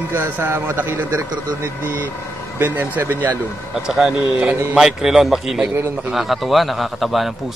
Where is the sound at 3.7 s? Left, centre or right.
Centre.